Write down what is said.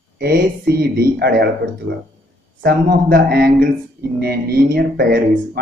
ACD അടയാളപ്പെടുത്തുക. Sum of the angles in a linear pair is.